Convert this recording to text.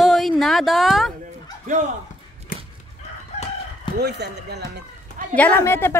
Uy, nada. Uy, ya la mete. Ya la mete, pero.